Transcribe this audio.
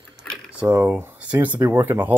So seems to be working a whole